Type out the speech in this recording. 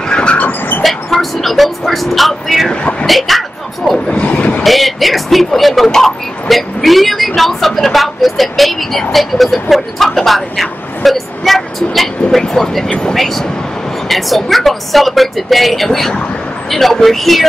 That person or those persons out there, they got to come forward. And there's people in Milwaukee that really know something about this that maybe didn't think it was important to talk about it now. But it's never too late to bring forth that information. And so we're going to celebrate today, and we're here.